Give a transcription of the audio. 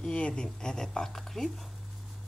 I hedhim edhe pak kripë.